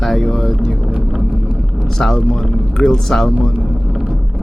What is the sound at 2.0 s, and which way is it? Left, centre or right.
Speech, left.